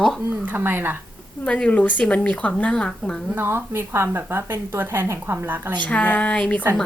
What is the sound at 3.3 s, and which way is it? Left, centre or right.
Speech, right.